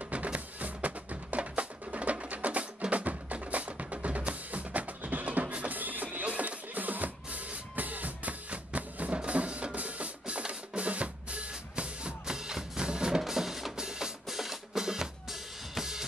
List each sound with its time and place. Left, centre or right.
0.1 s music: right
6.2 s drum: right
12.3 s music: centre
13.2 s music: centre
13.7 s drum: centre
15.7 s drum kit: centre